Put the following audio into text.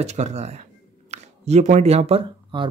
Touch कर रहा है। ये पॉइंट यहाँ पर आर।